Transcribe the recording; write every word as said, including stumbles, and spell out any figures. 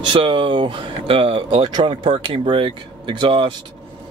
So, uh, electronic parking brake, exhaust.